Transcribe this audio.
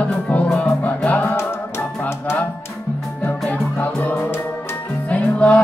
Vou apagar, apagar, não tenho calor, sem.